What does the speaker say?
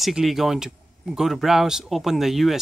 Basically going to go to browse, open the